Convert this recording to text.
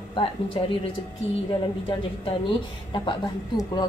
Dapat mencari rezeki dalam bidang jahitan ni, dapat bantu keluarga.